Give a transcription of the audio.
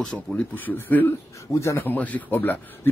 Pou li, pou cheve l. Widiana manje kòb la. Li.